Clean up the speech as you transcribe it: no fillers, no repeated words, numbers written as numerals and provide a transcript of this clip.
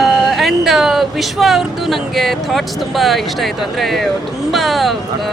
And ವಿಶ್ವ ಅವ್ರದ್ದು ನನಗೆ ಥಾಟ್ಸ್ ತುಂಬ ಇಷ್ಟ ಆಯಿತು. ಅಂದರೆ ತುಂಬ.